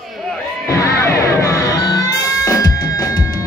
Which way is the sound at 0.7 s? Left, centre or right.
Left.